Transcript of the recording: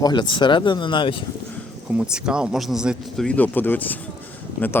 Огляд зсередини навіть. Кому цікаво, можна знайти то відео, подивитися. Не так.